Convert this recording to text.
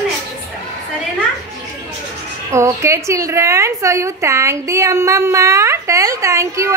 నేర్పిస్తాను, సరేనా? Okay children, so you thank the Ammamma. Tell thank you.